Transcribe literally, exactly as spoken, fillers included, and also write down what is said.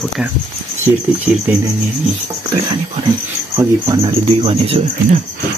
कहाँ चिर्दै चिर्दैन नि, नि खाने पर्ने। अघि भन्नाले दुई भनेछु होइन।